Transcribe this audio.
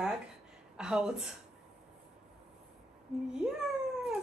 Out. Yeah.